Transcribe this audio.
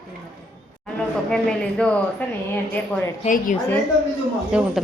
હાલો તો ફેમિલી, જો છે ને એ ડેકોરેટ થઈ ગયું છે. જો હું તમને.